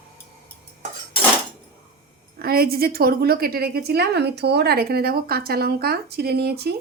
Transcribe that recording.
আর এই যে থোরগুলো কেটে রেখেছিলাম আমি, থোর আর এখানে দেখো কাঁচা লঙ্কা চিড়ে নিয়েছি।